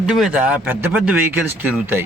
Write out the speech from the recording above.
Road మీద పెద్ద పెద్ద వెహికల్స్ తిరుగుతాయి.